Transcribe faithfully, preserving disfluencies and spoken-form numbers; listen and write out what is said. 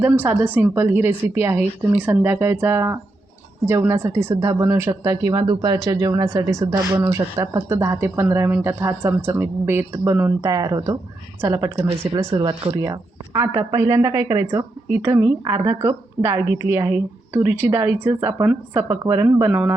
एकदम साधं सिंपल ही रेसिपी आहे. तुम्ही संध्याकाळचा जेवणासाठी सुद्धा बनवू शकता किंवा दुपारच्या जेवणासाठी सुद्धा बनवू शकता. फक्त दहा ते पंधरा मिनटात हा चमचमीत बेत बनवून तयार होतो. चला पटकन रेसिपीला सुरुवात करूया. आता पहिल्यांदा काय करायचं, इथं मी अर्धा कप डाळ घेतली आहे. तुरीची डाळीचंच आपण सपक वरण बनवणार.